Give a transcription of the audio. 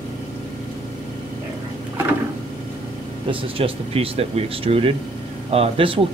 There. This is just the piece that we extruded. This will